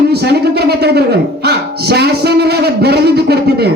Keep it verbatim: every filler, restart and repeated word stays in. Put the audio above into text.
ನೀವು ಸೈನಿಕರ ಗೊತ್ತಾದ್ರ ಹಾ. ಶಾಸನದಾಗ ಬರೆದಿದ್ದು ಕೊಡ್ತೀನಿ.